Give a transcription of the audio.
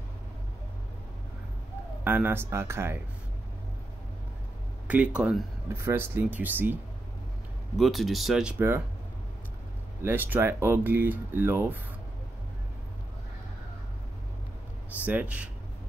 Anna's Archive. Click on the first link you see. Go to the search bar. Let's try Ugly Love. Search.